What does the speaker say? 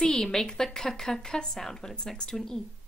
C, make the k, k, k sound when it's next to an E.